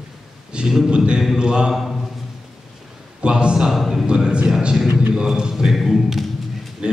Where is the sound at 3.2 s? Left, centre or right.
Centre.